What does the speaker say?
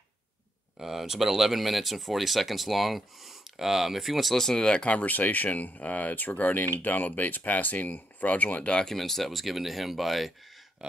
It's about 11 minutes and 40 seconds long. If you want to listen to that conversation, it's regarding Donald Bates passing fraudulent documents that was given to him by